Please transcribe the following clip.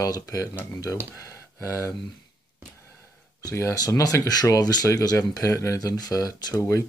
Hours of painting I can do. So yeah, so nothing to show obviously because I haven't painted anything for 2 weeks.